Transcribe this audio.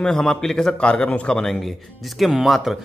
में हम आपके लिए कैसा कारगर नुस्खा बनाएंगे जिसके मात्र